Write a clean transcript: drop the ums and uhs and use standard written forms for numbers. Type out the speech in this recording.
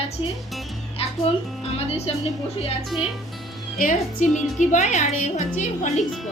আছে এখন আমাদের সামনে বসে আছে। এ হচ্ছে মিল্কি বয় আর এ হচ্ছে হরলিক্স।